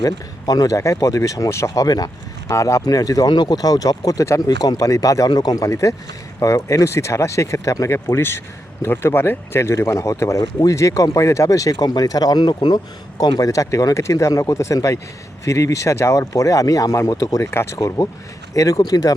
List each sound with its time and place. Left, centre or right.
0.0 s speech: left
2.5 s speech: left
17.7 s speech: left